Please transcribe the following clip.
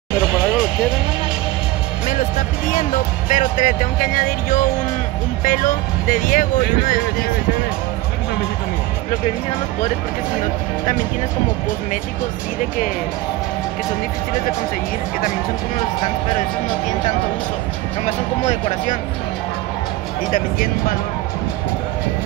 Pero por algo lo quieren, ¿no? Me lo está pidiendo, pero te le tengo que añadir yo un pelo de Diego y uno de lo que vienen siendo los poderes, porque si no, también tienes como cosméticos, sí, de que son difíciles de conseguir, que también son como los stands, pero esos no tienen tanto uso, nomás son como decoración y también tienen un valor.